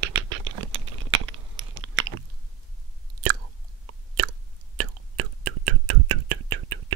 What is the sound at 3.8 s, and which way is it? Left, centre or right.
Chewing, right.